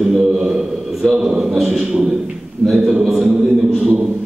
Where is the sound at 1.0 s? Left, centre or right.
Centre.